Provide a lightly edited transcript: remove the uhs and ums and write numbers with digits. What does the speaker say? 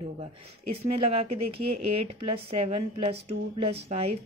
होगा। इसमें लगा के देखिए 8 + 7 + 2 + 5।